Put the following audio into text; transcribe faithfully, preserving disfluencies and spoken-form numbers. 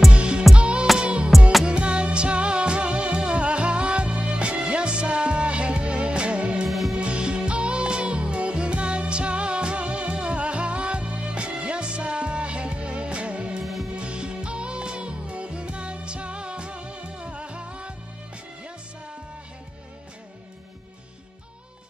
All the lifetime, yes I have. All the lifetime, yes I have. All the lifetime, yes I have.